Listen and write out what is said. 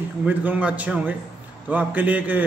उम्मीद करूंगा अच्छे होंगे। तो आपके लिए एक